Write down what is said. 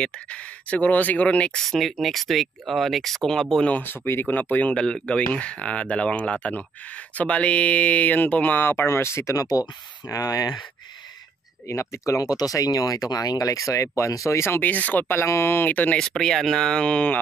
Siguro next week, next kong abono, so pwede ko na po yung gawing dalawang lata, no. So bali yun po mga farmers, ito na po. In-update ko lang po to sa inyo, itong aking Calixto F1. So isang beses ko pa lang ito na sprayan ng